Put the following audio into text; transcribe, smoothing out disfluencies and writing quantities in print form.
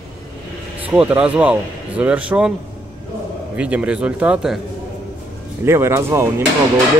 Сход-развал завершен. Видим результаты. Левый развал немного убежал.